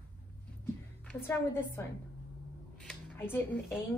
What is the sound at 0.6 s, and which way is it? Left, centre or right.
A woman's voice, centre.